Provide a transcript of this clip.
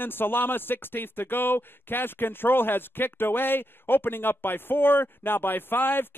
Salama, 16th to go. Cash Control has kicked away, opening up by 4, now by 5.